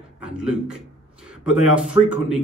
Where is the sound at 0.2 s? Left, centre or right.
Centre.